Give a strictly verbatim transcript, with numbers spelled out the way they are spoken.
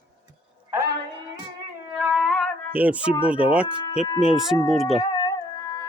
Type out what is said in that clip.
Hepsi burada bak. Hep mevsim burada.